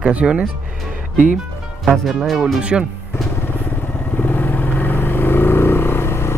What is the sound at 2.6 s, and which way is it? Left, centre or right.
Speech, centre.